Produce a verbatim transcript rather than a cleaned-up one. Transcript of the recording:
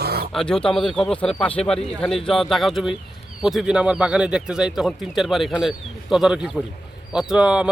আর যেহেতু আমাদের কবরস্থানের পাশে বাড়ি, এখানে যা জায়গা জমি প্রতিদিন আমার বাগানে দেখতে যাই, তখন তিন চারবার এখানে তদারকি করি। অত্র।